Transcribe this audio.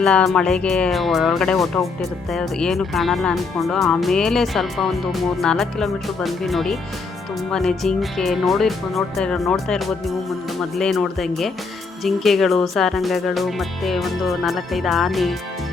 ಮಳೆಗೆ ಒಳಗಡೆ ಹೊಟ್ಟೋಗ್ಬಿಟ್ಟಿರುತ್ತೆ, ಅದು ಏನು ಕಾಣಲ್ಲ ಅಂದ್ಕೊಂಡು ಆಮೇಲೆ ಸ್ವಲ್ಪ ಒಂದು 3-4 ಕಿಲೋಮೀಟ್ರ್ ಬಂದ್ವಿ ನೋಡಿ. ತುಂಬಾ ಜಿಂಕೆ ನೋಡ್ತಾ ಇರ್ಬೋದು ನೀವು ಮೊದಲೇ ನೋಡ್ದಂಗೆ. ಜಿಂಕೆಗಳು, ಸಾರಂಗಗಳು, ಮತ್ತು ಒಂದು 4-5 ಆನೆ.